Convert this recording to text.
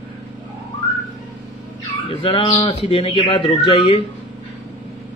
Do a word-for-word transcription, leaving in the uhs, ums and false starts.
ये ज़रा सी देने के बाद रुक जाइए।